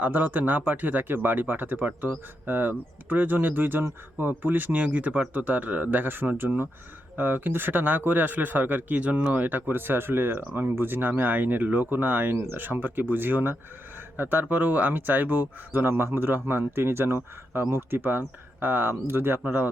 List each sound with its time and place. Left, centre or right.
0.0 s speech: right